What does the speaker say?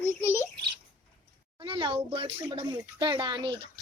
അങ്ങനെ love birds ഇവിടെ മുട്ട ഇടാനിരിക്കും.